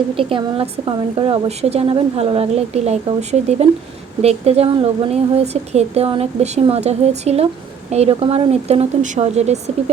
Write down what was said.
রেসিপিটি কেমন লাগছে কমেন্ট করে অবশ্যই জানাবেন। ভালো লাগলে একটি লাইক অবশ্যই দিবেন। দেখতে যেমন লোভনীয় হয়েছে, খেতে অনেক বেশি মজা হয়েছিল। এইরকম আরও নিত্য নতুন সহজ রেসিপি।